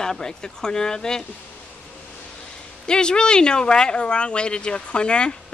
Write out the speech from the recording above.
Fabric, the corner of it. There's really no right or wrong way to do a corner,